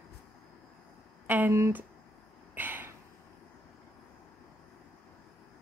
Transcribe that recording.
And